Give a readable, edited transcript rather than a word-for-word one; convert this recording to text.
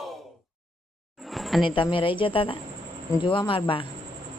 અને તમે રહી જતા હતા. જોવા માર બા.